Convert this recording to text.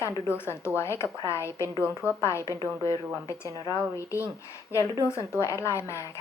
การดูดวงส่วนตัวให้กับใคร เป็นดวงทั่วไป เป็นดวงโดยรวม เป็น general reading อยากรู้ดวงส่วนตัวแอดไลน์มาค่ะ